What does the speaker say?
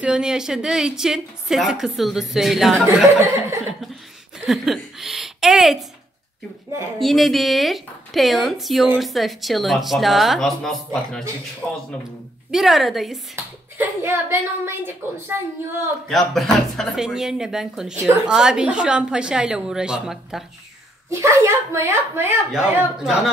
Yaşadığı için sesi kısıldı Süheyla'nın. Evet. Yine bir Paint Yourself Bak bak Challenge'la nasıl patinaj çekiyor, ağzına vurur. bir aradayız. Ya ben olmayınca konuşan yok. Ya bıraksana. Senin yerine ben konuşuyorum. Abin şu an paşayla uğraşmakta. Ya yapma yapma yapma yapma. Ya Cana.